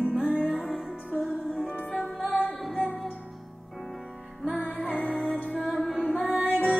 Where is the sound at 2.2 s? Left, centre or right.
Left.